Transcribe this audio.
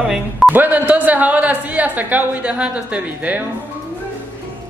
Bueno, entonces ahora sí, hasta acá voy dejando este video.